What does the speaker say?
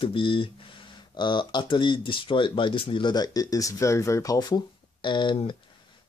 To be utterly destroyed by this Leela deck. It is very, very powerful, and